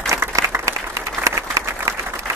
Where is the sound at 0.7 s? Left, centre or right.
Right.